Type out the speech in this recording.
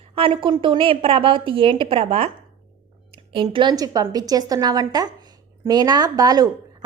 అనుకుంటూనే ప్రభావతి, ఏంటి ప్రభా ఇంట్లోంచి పంపించేస్తున్నావంట? మీనా, బాలు.